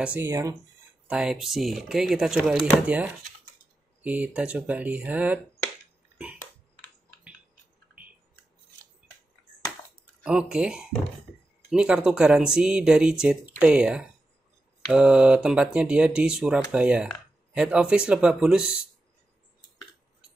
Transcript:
Kasih yang Type C. Oke, kita coba lihat ya. Kita coba lihat. Oke. Ini kartu garansi dari JT ya. Tempatnya dia di Surabaya. Head Office Lebak Bulus.